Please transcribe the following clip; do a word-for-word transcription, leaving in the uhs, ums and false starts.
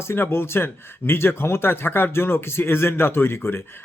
হাসিনা বলছেন নিজে ক্ষমতায় থাকার জন্য কিছু এজেন্ডা তৈরি করে।